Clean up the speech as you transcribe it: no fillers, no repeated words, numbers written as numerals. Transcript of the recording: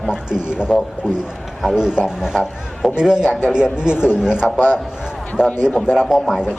มักจีแล้วก็คุยหารือกันนะครับ ผมมีเรื่องอยากจะเรียนที่สื่ออย่างนี้ครับว่า ตอนนี้ผมได้รับมอบหมายจาก